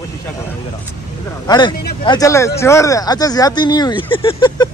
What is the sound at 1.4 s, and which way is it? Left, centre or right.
Speech, centre.